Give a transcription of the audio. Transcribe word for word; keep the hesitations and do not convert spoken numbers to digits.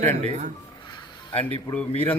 అండి. అండ్ ఇప్పుడు మీరందరూ.